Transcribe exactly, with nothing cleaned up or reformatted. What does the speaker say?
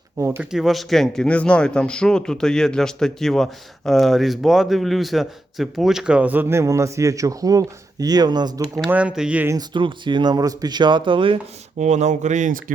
О, такий важкенький. Не знаю там що, тут є для штатива е, різьба, дивлюся, цепочка. З одним у нас є чохол, є у нас документи, є інструкції, нам розпечатали. О, на українській.